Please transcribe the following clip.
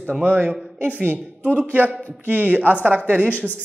tamanho, enfim, tudo que as características que